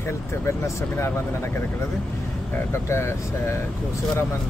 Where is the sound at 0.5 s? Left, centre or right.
Left.